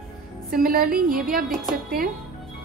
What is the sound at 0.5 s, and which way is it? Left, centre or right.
Speech, right.